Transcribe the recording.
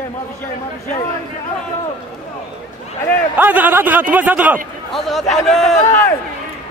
ما في شيء، ما في شيء. اضغط اضغط بس اضغط. اضغط عليه.